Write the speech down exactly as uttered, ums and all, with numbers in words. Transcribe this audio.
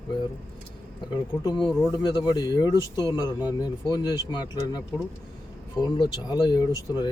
పోయారు. అక్కడ కుటుంబం రోడ్డు మీద పడి ఏడుస్తూ ఉన్నారు. నేను ఫోన్ చేసి మాట్లాడినప్పుడు ఫోన్లో చాలా ఏడుస్తున్నారు.